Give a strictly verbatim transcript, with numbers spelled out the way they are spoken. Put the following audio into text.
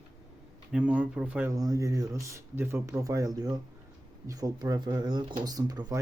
Memory Profile'ına geliyoruz. Default Profile diyor. Default Profile, Custom Profile.